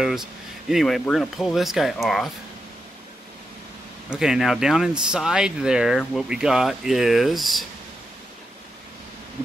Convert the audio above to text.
Anyway, we're gonna pull this guy off. Okay, now down inside there, what we got is we